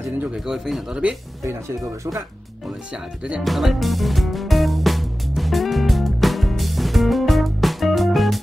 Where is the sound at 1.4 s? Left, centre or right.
Right.